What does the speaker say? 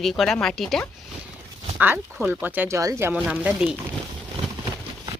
করা মাটিটা আর খোল পচা জল যেমন আমরা দিই।